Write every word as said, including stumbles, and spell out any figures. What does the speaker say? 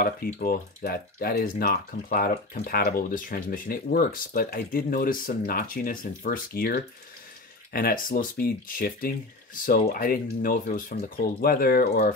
Of people that that is not compatible with this transmission. It works, but I did notice some notchiness in first gear and at slow speed shifting. So I didn't know if it was from the cold weather or